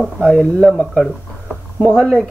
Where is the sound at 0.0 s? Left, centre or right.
Centre.